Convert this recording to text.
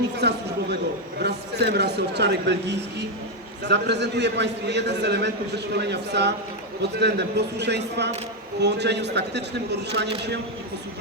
Psa służbowego wraz z psem rasy owczarek belgijski zaprezentuje Państwu jeden z elementów wyszkolenia psa pod względem posłuszeństwa w połączeniu z taktycznym poruszaniem się i posługiwaniem.